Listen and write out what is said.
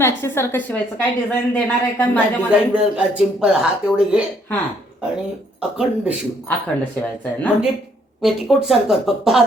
Maxi सारखं शिवायचं. काय डिझाईन देणार आहे का माझ्या डिझाईन मनाने? सिंपल, हात एवढे घे आणि अखंड शिव. अखंड शिवायचं आहे ना? म्हणजे पेटीकोट सारखं, फक्त हात.